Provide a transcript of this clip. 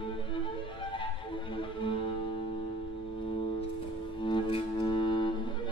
(no speech)